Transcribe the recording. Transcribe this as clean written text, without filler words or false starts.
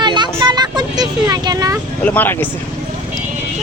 নড়াচড়া করতেছ না কেন? বলে মারা গেছে।